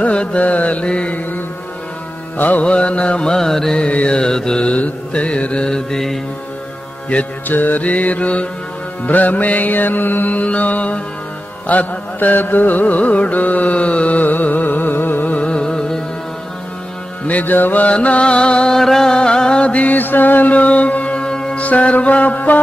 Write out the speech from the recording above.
ಅವನ ಮರೆಯದು ತೆರದಿ ಎಚ್ಚರಿರು ಭ್ರಮೆಯನ್ನು ಅತ್ತದೂಡು ನಿಜವನಾರಾಧಿಸಲು ಸರ್ವ.